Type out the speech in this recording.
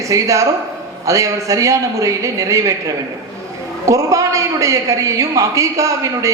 செய்தாரோ அதை அவர் சரியான முறையிலே நிறைவேற்ற வேண்டும். குர்பானியினுடைய கறியையும் அகீகாவினுடைய